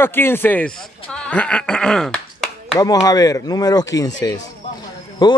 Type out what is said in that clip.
15. Vamos a ver, números 15.